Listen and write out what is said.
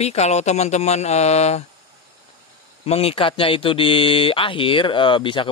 Tapi kalau teman-teman mengikatnya itu di akhir, bisa.